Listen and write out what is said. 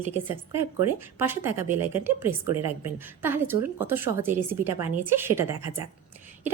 Subscribe করে পাশে থাকা বেল আইকনটি প্রেস করে রাখবেন। তাহলে চলুন কত সহজে রেসিপিটা বানিয়েছি সেটা দেখা যাক। এটা।